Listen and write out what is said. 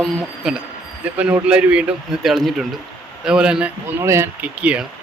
കണ്ട, ഇതിപ്പോൾ ന്യൂട്രലായിട്ട് വീണ്ടും ഇത് തെളിഞ്ഞിട്ടുണ്ട്. അതേപോലെ തന്നെ ഒന്നുകൂടെ ഞാൻ ക്ലിക്ക് ചെയ്യാണ്.